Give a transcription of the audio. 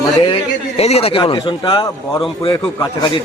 আমাদের এদিকে তাকিয়ে বলুন। স্টেশনটা বহরমপুরের খুব কাছাকাছি।